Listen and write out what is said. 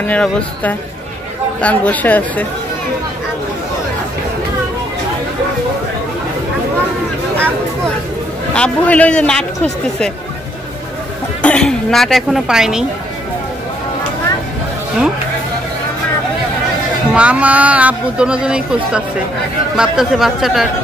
অবস্থা, তান বসে আছে। আব্বু হইলো ওই যে নাট খুঁজতেছে, নাট এখনো পায়নি। মামা আব্বু দোনোজনেই খুঁজতেছে, ভাবতেছে বাচ্চাটার।